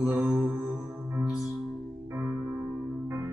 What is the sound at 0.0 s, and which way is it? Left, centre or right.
Mantra, centre.